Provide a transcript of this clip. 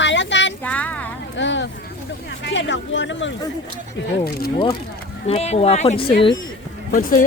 แล้วกัน จ้า เออ เครียดดอกบัวนะมึง โอ้โห น่ากลัวคนซื้อ คนซื้อ